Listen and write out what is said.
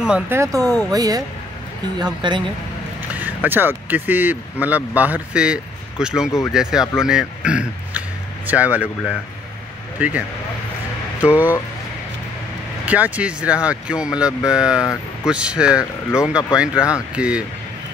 मानते हैं तो वही है कि हम करेंगे। अच्छा, किसी मतलब बाहर से कुछ लोगों को, जैसे आप लोगों ने चाय वाले को बुलाया, ठीक है, तो क्या चीज़ रहा, क्यों मतलब कुछ लोगों का पॉइंट रहा कि?